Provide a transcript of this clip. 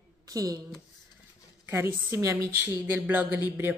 King. Carissimi amici del blog Libri e